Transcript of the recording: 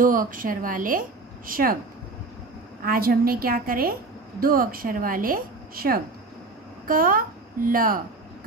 दो अक्षर वाले शब्द। आज हमने क्या करे? दो अक्षर वाले शब्द। क ल।